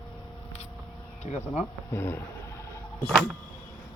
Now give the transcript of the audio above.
ঠিক আছে না? হুম।